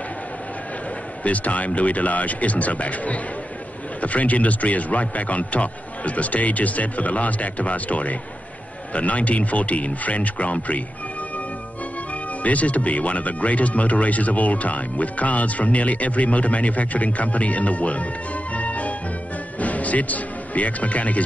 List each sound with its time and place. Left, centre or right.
1.2 s speech: left
12.4 s speech: left